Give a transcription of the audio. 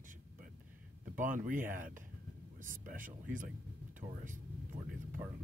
But the bond we had was special. He's like Taurus, 4 days apart on.